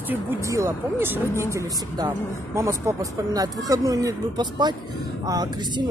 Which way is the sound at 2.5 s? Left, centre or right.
Centre.